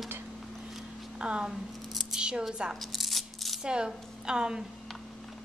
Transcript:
Shows up. So.